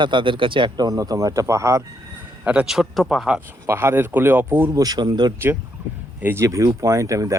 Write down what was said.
তাদের কাছে একটা অন্যতম একটা পাহাড়, একটা ছোট্ট পাহাড়, পাহাড়ের কোলে অপূর্ব সৌন্দর্য। এই যে ভিউ পয়েন্ট আমি।